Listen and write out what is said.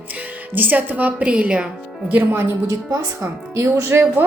10 апреля в Германии будет Пасха, и уже в